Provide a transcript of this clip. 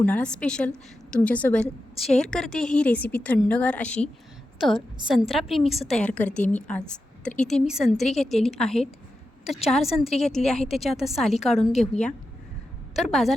उन्हाळा स्पेशल तुमच्यासोबत शेअर करते ही रेसिपी थंडगार अशी. तर संत्रा प्रीमिक्स तयार करते मी आज. तर इथे मी संत्री घेतलेली आहेत. तर 4 संत्री घेतलेली आहेत, त्याच्या आता साली काढून घेऊया. तर बाजार.